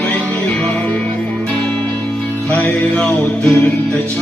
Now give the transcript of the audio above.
ไม่มีเรา ใครเราตื่นแต่เช้า